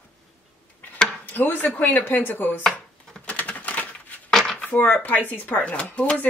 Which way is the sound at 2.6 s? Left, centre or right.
Centre.